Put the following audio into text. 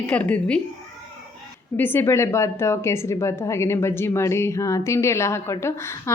ಕರೆದಿದ್ವಿ. ಬಿಸಿಬೇಳೆ ಬಾತು, ಕೇಸರಿ ಬಾತು, ಹಾಗೆಯೇ ಬಜ್ಜಿ ಮಾಡಿ ತಿಂಡಿ ಎಲ್ಲ ಹಾಕ್ಕೊಟ್ಟು.